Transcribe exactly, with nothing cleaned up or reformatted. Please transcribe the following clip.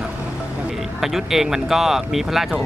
ประยุทธ์เองมันก็มีพระราช